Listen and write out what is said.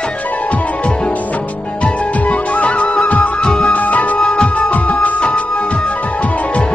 (no speech)